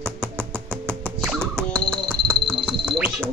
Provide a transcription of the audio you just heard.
直播嘛是一种。